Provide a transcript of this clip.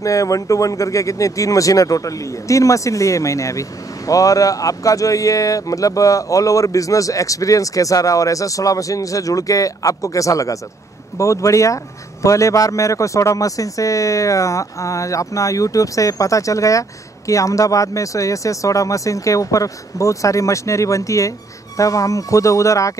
ने 1 to 1 करके कितनी 3 मशीनें टोटल ली है? 3 मशीन लिए मैंने अभी। और आपका जो ये मतलब all over business experience कैसा रहा और SS soda machine से जुड़ के आपको कैसा लगा सर? बहुत बढ़िया। पहले बार मेरे को सोडा मशीन से अपना यूट्यूब से पता चल गया कि अहमदाबाद में SS soda machine के ऊपर बहुत सारी मशीनरी बनती है, तब हम खुद उधर आके।